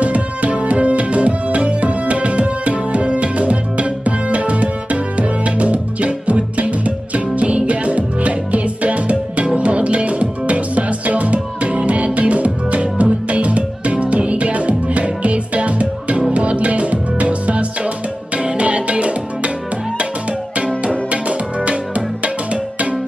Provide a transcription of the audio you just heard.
Jabuuti, Jigjiga, Hargeysa, Buuhoodle, Boosaaso, Banaadir. Jabuuti, Jigjiga, Hargeysa, Buuhoodle, Boosaaso, Banaadir.